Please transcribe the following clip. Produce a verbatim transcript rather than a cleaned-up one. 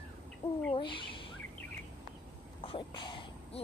Ooh. Quick.